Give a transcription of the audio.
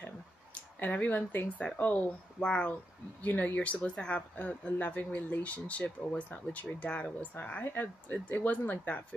Him. And everyone thinks that, oh, wow, you know, you're supposed to have a loving relationship or what's not with your dad or what's not. It wasn't like that for